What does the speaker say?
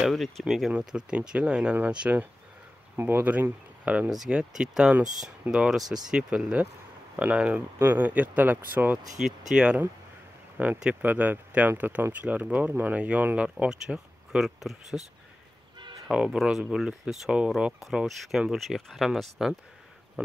2024-yil aynan mana shu bodringlarimizga tetanus dorisi sepildi. Mana ertalabki soat 7:30, tepada bitta tomchilar bor. Mana yonlar ochiq, ko'rib turibsiz. Havo biroz bulutli, sovuqroq, qirov tushgan bo'lishiga qaramasdan.